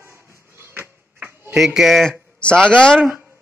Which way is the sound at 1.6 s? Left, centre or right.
Centre.